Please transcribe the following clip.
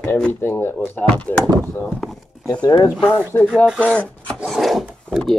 Everything that was out there. So if there is Prime 6 out there, we get.